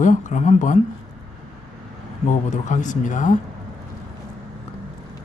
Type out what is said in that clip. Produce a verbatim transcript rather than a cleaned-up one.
그럼 한번 먹어보도록 하겠습니다.